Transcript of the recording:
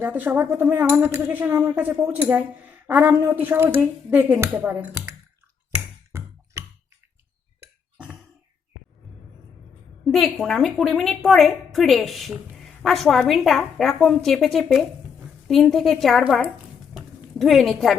যাতে সবার প্রথমে আমার নোটিফিকেশান আমার কাছে পৌঁছে যায় আর আপনি অতি সহজেই দেখে নিতে পারেন। দেখুন, আমি 20 মিনিট পরে ফিরে এসেছি। আর সয়াবিনটা এরকম চেপে চেপে 3 থেকে 4 বার ধুয়ে নিতে হবে।